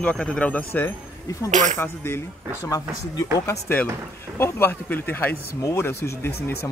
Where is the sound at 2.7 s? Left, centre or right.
Left.